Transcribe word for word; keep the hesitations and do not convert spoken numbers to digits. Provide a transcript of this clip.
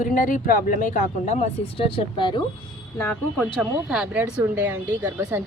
Urinary ప్రాబ్లమే కాకుండా మా సిస్టర్ చెప్పారు, నాకు కొంచెము ఫైబ్రాయిడ్స్ ఉండేయండి గర్భసంచి.